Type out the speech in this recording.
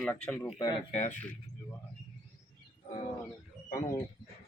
లక్షల రూపాయల క్యాష్ తను.